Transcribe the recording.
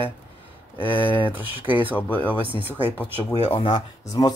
Troszeczkę jest obecnie sucha i potrzebuje ona wzmocnienia.